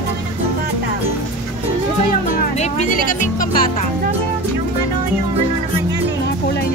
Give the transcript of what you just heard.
Ito yung mga May binili kaming pambata. Yung ano naman yan eh. Mga kulay.